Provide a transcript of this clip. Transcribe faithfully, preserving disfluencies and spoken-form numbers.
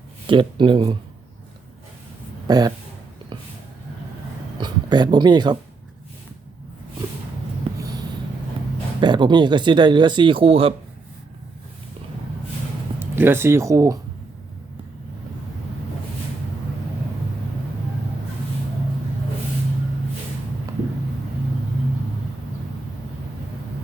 เจ็ดหนึ่ง แปด แปดบ่มีครับ แปดบ่มีก็สิได้เหลือสี่คู่ครับ เหลือสี่คู่